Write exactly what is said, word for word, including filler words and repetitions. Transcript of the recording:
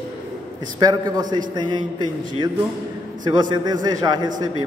Espero que vocês tenham entendido. Se você desejar receber